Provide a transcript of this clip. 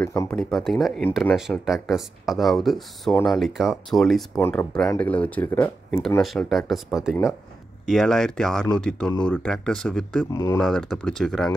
Company பார்த்தீங்கன்னா international tractors, அதாவது சோனாலிகா, சோலிஸ் போன்ற பிராண்டுகளை வச்சிருக்கிற இன்டர்நேஷ்னல் டிராக்டர்ஸ் பார்த்தீங்கன்னா 7690 டிராக்டர்ஸை விற்று மூணாவது இடத்த பிடிச்சிருக்கிறாங்க.